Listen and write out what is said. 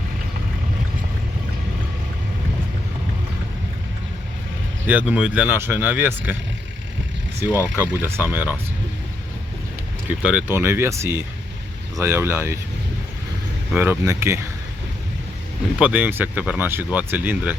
Я думаю, для нашої навіски сівалка буде самий раз. 1,5 тони вес її заявляють виробники. Ну і подивимося, як тепер наші два циліндри.